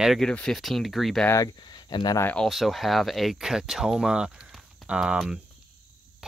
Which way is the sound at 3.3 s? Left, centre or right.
Centre.